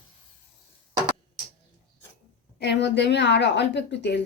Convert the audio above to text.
এর মধ্যে আমি আরও অল্প একটু তেল।